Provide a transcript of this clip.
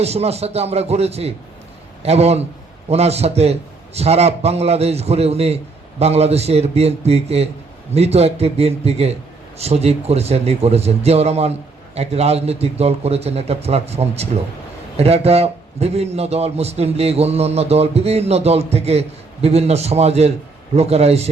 ওনার সাথে আমরা ঘুরেছি এবং ওনার সাথে সারা বাংলাদেশ ঘুরে উনি বাংলাদেশের বিএনপিকে, মৃত একটি বিএনপিকে সজীব করেছেন, করেছেন। জিয়াউর রহমান একটি রাজনৈতিক দল করেছেন, একটা প্ল্যাটফর্ম ছিল, এটা একটা বিভিন্ন দল, মুসলিম লীগ, অন্য অন্য দল, বিভিন্ন দল থেকে বিভিন্ন সমাজের লোকেরা এসে।